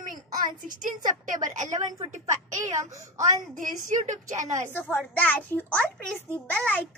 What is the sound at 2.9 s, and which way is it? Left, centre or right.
Speech, right.